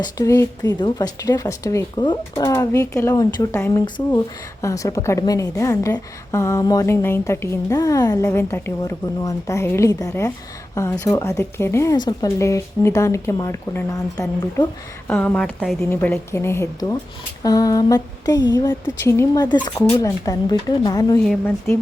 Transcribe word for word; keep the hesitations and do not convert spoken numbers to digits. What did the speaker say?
First week ಇದು, first day first week. ವೀಕೆಲ್ಲ ಒಂಚೂರು timings ಸ್ವಲ್ಪ ಕಡಿಮೆನೇ ಇದೆ. ಅಂದರೆ ಮಾರ್ನಿಂಗ್ ನೈನ್ ತರ್ಟಿಯಿಂದ ಲೆವೆನ್ ತರ್ಟಿವರೆಗೂ ಅಂತ ಹೇಳಿದ್ದಾರೆ. ಸೊ ಅದಕ್ಕೇ ಸ್ವಲ್ಪ ಲೇಟ್ ನಿಧಾನಕ್ಕೆ ಮಾಡ್ಕೊಳ್ಳೋಣ ಅಂತ ಅಂದ್ಬಿಟ್ಟು ಮಾಡ್ತಾಯಿದ್ದೀನಿ ಬೆಳಗ್ಗೆನೇ ಎದ್ದು. ಮತ್ತು ಇವತ್ತು ಚಿನಿಮದ ಸ್ಕೂಲ್ ಅಂತ ಅಂದ್ಬಿಟ್ಟು ನಾನು ಹೇಮಂತಿ.